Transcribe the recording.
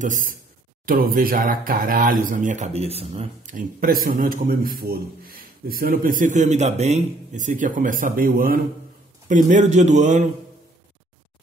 Trovejará caralhos na minha cabeça, né? É impressionante como eu me fodo. Esse ano eu pensei que eu ia me dar bem, pensei que ia começar bem o ano. Primeiro dia do ano,